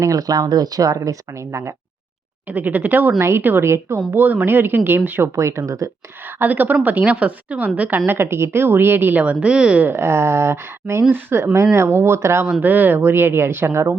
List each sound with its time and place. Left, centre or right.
0.0 s speech: right
2.5 s a woman's voice: right
3.2 s speech: right
4.1 s a woman's voice: right
5.2 s speech: right
6.2 s a woman's voice: right
9.2 s a woman's voice: centre
9.8 s a woman's voice: right
11.5 s speech: right
12.6 s a woman's voice: right